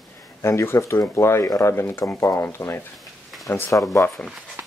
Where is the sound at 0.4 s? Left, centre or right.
Left.